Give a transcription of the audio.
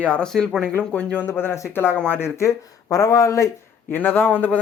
அரசியல் பணிகளும் கொஞ்சம் வந்து பார்த்தீங்கன்னா சிக்கலாக மாறி இருக்கு. பரவாயில்லை, என்னதான் வந்து.